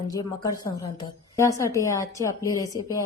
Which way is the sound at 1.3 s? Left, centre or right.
Centre.